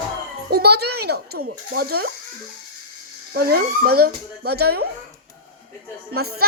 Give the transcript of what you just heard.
오, 맞아요이다. 잠깐만, 맞아요? 맞아요? 맞아요? 맞아요? 맞아?